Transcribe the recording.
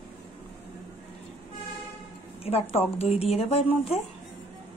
এবার টক দই দিয়ে দেবো এর মধ্যে।